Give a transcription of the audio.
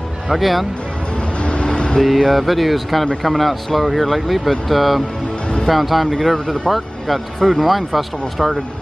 Again. The videos have kind of been coming out slow here lately, but we found time to get over to the park. Got the Food and Wine Festival started.